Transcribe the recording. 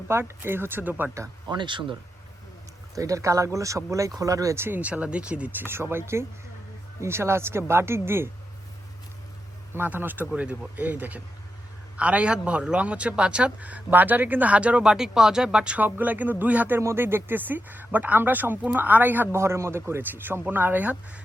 Part, এই হচ্ছে দোপাট্টা, অনেক সুন্দর। তো এটার কালারগুলো সবগুলাই খোলা রয়েছে, ইনশাল্লাহ দেখিয়ে দিচ্ছি সবাইকে। ইনশাল্লাহ আজকে বাটিক দিয়ে মাথা নষ্ট করে দিব। এই দেখেন 2.5 হাত ভর, লং হচ্ছে 5 হাত। বাজারে কিন্তু হাজারো বাটিক পাওয়া যায়, বাট সবগুলা কিন্তু 2 হাতের মধ্যেই দেখতেছি, বাট আমরা সম্পূর্ণ 2.5 হাত বহরের মধ্যে করেছি, সম্পূর্ণ 2.5 হাত।